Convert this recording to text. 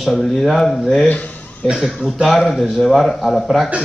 Responsabilidad de ejecutar, de llevar a la práctica.